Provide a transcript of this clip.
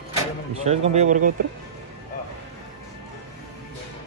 You sure it's gonna be able to go through?